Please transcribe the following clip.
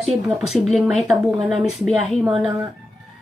Nga posibleng mahitabo nga namis biyahe, mao na nga.